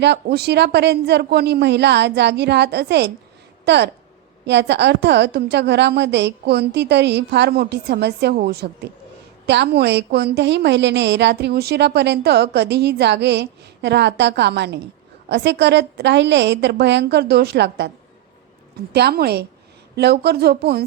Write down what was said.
उशिरापर्यंत जर कोणी महिला जागी राहत असेल तर याचा अर्थ तुमच्या घरामध्ये कोणती तरी फार मोठी समस्या होऊ शकते. त्यामुळे कोणत्याही महिलेने रात्री उशिरापर्यंत कधीही जागे राहता कामा नये. असे करत राहिले तर भयंकर दोष लागतात. त्यामुळे लवकर झोपून.